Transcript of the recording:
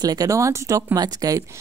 Like, I don't want to talk much, guys.